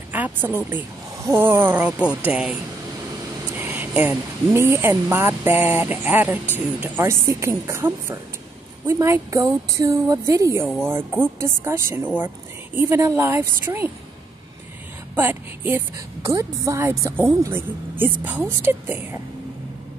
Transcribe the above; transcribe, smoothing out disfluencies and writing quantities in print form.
Absolutely horrible day, and me and my bad attitude are seeking comfort, we might go to a video or a group discussion or even a live stream. But if good vibes only is posted there,